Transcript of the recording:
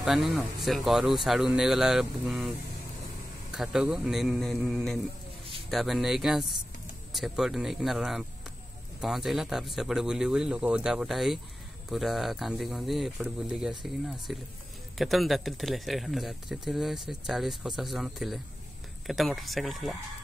ପାନି ନୁହଁ, ସେ କରୁ ସାଡ଼ୁ ନେଇଗଲା ଘାଟକୁ, ତାପରେ ନେଇକିନା ସେପଟେ ନେଇକିନା ପହଞ୍ଚେଇଲା। ତାପରେ ସେପଟେ ବୁଲି ବୁଲି ଲୋକ ଓଦାପଟା ହେଇ ପୁରା କାନ୍ଦି କୁନ୍ଦି ଏପଟେ ବୁଲିକି ଆସିକିନା ଆସିଲେ। କେତେ ଜଣ ଯାତ୍ରୀ ଥିଲେ ସେ ଘାଟରେ? ଯାତ୍ରୀ ଥିଲେ ସେ 40-50 ଜଣ ଥିଲେ। କେତେ ମୋଟର ସାଇକେଲ ଥିଲା?